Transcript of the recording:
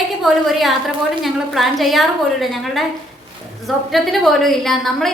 പോലും ഒരു യാത്ര പോലും ഞങ്ങൾ പ്ലാൻ ചെയ്യാറ് പോലുമില്ല. ഞങ്ങളുടെ സ്വപ്നത്തിൽ പോലും ഇല്ല. നമ്മൾ.